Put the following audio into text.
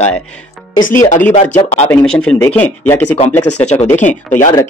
है। इसलिए अगली बार जब आप एनिमेशन फिल्म देखें या किसी कॉम्प्लेक्स स्ट्रक्चर को देखें तो याद रखें।